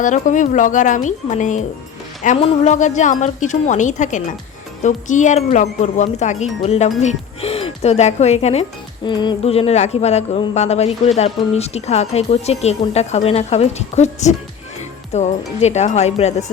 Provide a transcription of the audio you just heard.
রকমই ভ্লগার আমি, মানে এমন ভ্লগার যে আমার কিছু মনেই থাকে না। তো কী আর ভ্লগ করবো, আমি তো আগেই বললাম। তো দেখো এখানে দুজনে রাখি বাঁধাবাঁধি করে তারপর মিষ্টি খাওয়া খাই করছে, কে কোনটা খাবে না খাবে ঠিক করছে। তো যেটা হয় ব্রাদার্স।